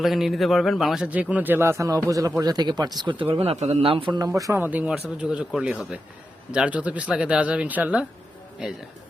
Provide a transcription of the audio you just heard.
লাগে নিয়ে নিতে পারবেন। বাংলাদেশের যে কোনো জেলা, থানা, উপজেলা পর্যায় থেকে পারচেস করতে পারবেন। আপনাদের নাম, ফোন নাম্বার সহ আমাদের হোয়াটসঅ্যাপে যোগাযোগ করলেই হবে। যার যত পিস লাগে দেওয়া যাবে ইনশাল্লাহ। এই যে।